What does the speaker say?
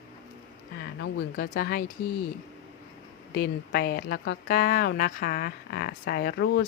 น้องหวึงก็จะให้ที่ เด่น 8 แล้วก็ 9 นะคะสายรูด